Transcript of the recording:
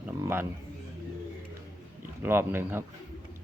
น้ำมัน อีกรอบหนึ่งครับ